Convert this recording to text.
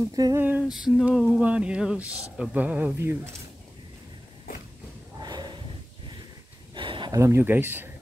There's no one else above you. Alam nyo guys,